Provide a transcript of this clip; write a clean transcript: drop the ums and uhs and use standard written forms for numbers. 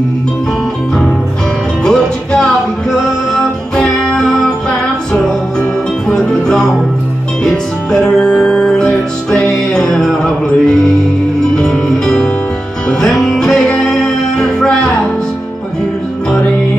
Put your coffee cup down, bounce up with the dawn. It's better than staying up late. With them bacon and fries, well, here's money.